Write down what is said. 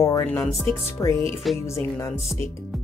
Or non-stick spray if you're using non-stick.